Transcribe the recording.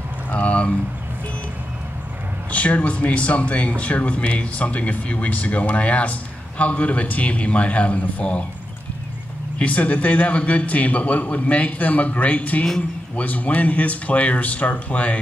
Shared with me something a few weeks ago when I asked how good of a team he might have in the fall. He said that they'd have a good team, but what would make them a great team was when his players start playing.